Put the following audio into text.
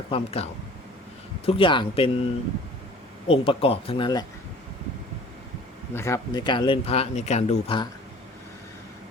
ความเก่า ทุกอย่างเป็น องค์ประกอบทั้งนั้นแหละ นะครับ ในการเล่นพระในการดูพระ